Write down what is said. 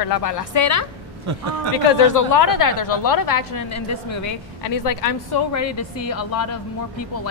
La Balacera. Because there's a lot of that. There's a lot of action in this movie. And he's like, I'm so ready to see a lot of more people.